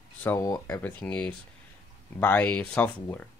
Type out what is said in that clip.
So everything is by software.